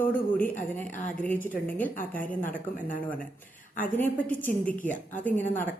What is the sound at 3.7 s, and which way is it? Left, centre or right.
Speech, centre.